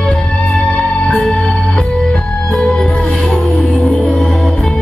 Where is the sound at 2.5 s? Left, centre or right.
Centre.